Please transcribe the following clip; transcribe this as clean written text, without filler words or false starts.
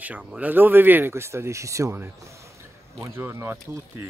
Diciamo, da dove viene questa decisione? Buongiorno a tutti.